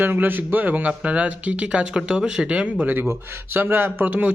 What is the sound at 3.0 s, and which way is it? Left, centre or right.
Speech, right.